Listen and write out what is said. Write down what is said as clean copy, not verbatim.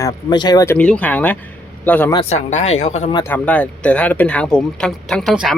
ครับไม่ใช่ว่าจะมีทุกหางนะ เราสามารถสั่งได้เขาก็สามารถทำได้ แต่ถ้าเป็นหางผมทั้งสาม